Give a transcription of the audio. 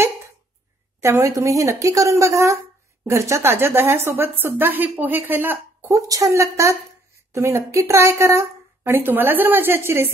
त्यामुळे तुम्ही हे नक्की करून बघा. घरच्या ताज्या दह्यासोबत सुद्धा हे पोहे खायला खूप छान लागतात. तुम्ही नक्की ट्राय करा. आणि तुम्हाला जर माझी आजची रेसिपी